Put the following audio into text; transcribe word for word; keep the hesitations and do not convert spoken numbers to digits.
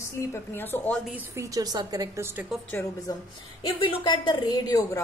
Sleep apnea. So all these features are characteristic of cherubism. If we look at the radiograph,